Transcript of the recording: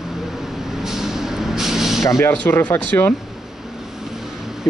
Cambiar su refacción. Y